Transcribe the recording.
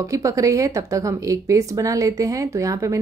लौकी पक रही है तब तक हम एक पेस्ट बना लेते हैं। तो यहाँ पे मैंने